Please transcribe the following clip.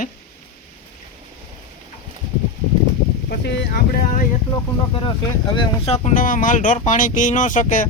પછી આપણે આ એટલો કુંડો કર્યો છે. હવે ઊંચા કુંડામાં માલ ઢોર પાણી પી ન શકે.